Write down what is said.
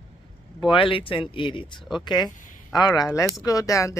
Boil it and eat it, okay? All right, let's go down there.